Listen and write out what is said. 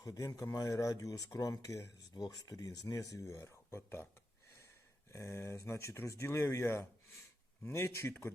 Сходинка має радіус кромки з двох сторін, знизу і вверх. Отак. Значить, розділив я не чітко.